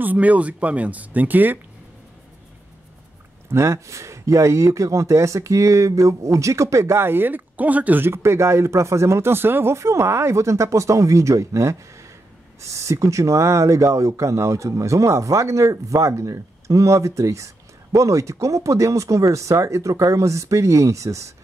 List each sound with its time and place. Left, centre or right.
0.0 s speech: right
3.4 s speech: right
8.1 s speech: right